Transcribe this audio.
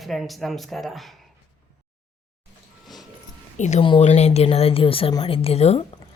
Friends, ನಮಸ್ಕಾರ. ಇದು ಮೂರನೇ ದಿನದ ದಿವಸ ಮಾಡಿದ್ದಿದು.